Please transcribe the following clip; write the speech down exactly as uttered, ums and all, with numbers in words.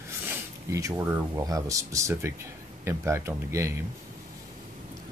Each order will have a specific impact on the game.